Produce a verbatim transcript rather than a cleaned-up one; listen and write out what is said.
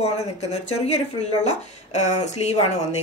പോലെ നിൽക്കുന്ന ചെറിയൊരു ഫ്രില്ലുള്ള സ്ലീവാണ് വന്നേക്കുന്നത്.